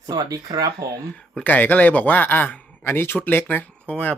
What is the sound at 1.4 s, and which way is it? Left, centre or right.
Speech, left.